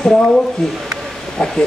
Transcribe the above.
Central aqui. Aqui.